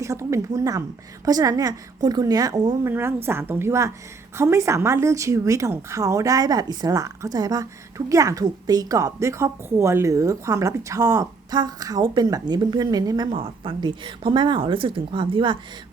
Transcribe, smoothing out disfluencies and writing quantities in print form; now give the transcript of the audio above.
ที่เขาต้องเป็นผู้นำเพราะฉะนั้นเนี่ยคนคนนี้โอ้มันน่าสงสารตรงที่ว่าเขาไม่สามารถเลือกชีวิตของเขาได้แบบอิสระเข้าใจปะทุกอย่างถูกตีกรอบด้วยครอบครัวหรือความรับผิดชอบ ถ้าเขาเป็นแบบนี้เพื่อนๆเม้นให้แม่หมอฟังดีเพราะแม่หมอรู้สึกถึงความที่ว่า